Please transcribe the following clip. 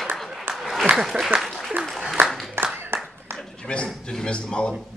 Did you miss the mullet?